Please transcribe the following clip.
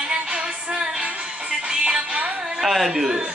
Aduh.